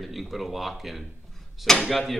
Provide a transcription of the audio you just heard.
that you can put a lock in. So you've got the